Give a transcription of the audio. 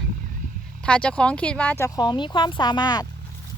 ถ้าเจ้าของคิดว่าเจ้าของมีความสามารถ